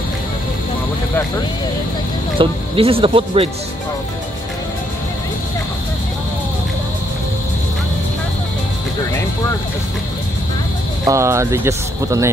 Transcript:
Want to look at that first? So this is the footbridge. Oh, okay. Is there a name for it? Or just footbridge? They just put a name.